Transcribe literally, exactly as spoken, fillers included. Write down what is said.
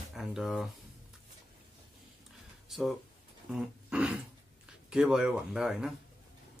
And so के भयो भन्दा, होइन,